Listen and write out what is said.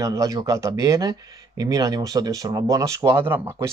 L'ha giocata bene, il Milan ha dimostrato di essere una buona squadra, ma questa